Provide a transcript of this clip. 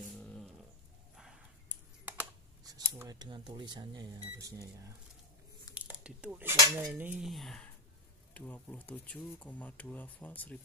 Sesuai dengan tulisannya ya harusnya ya. Di tulisannya ini 27,2 volt.